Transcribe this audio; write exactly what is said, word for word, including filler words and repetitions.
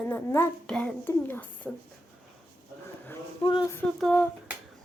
Beğenenler beğendim yazsın. Burası da.